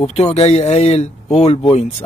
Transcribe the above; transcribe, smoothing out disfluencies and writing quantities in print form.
وبتروح جاي قايل all points.